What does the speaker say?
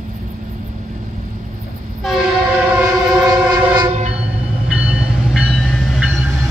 (no speech)